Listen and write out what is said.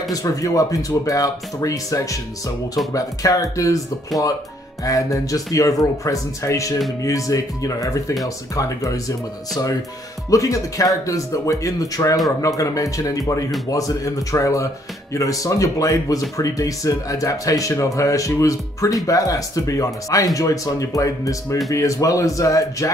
This review up into about three sections. So we'll talk about the characters, the plot, and then just the overall presentation, the music, you know, everything else that kind of goes in with it. So looking at the characters that were in the trailer, I'm not going to mention anybody who wasn't in the trailer. You know, Sonya Blade was a pretty decent adaptation of her. She was pretty badass, to be honest. I enjoyed Sonya Blade in this movie, as well as Jax.